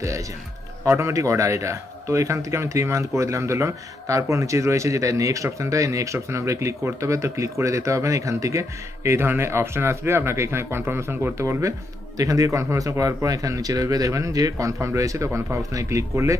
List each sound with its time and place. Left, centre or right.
0.8 s speech: right
12.2 s speech: right